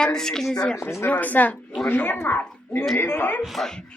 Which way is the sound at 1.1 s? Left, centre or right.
Left.